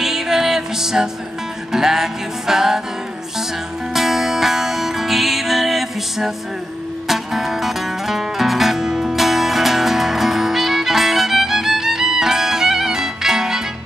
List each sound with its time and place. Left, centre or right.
0.0 s music: centre
3.9 s music: centre